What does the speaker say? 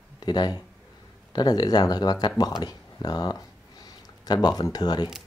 Thì đây rất là dễ dàng thôi, các bác cắt bỏ đi. Đó, cắt bỏ phần thừa đi.